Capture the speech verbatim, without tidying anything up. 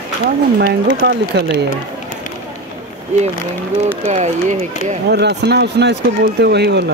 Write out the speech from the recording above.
हाँ, वो मैंगो का लिखल है ये। ये मैंगो का ये है क्या? और रसना उसना इसको बोलते वही वाला।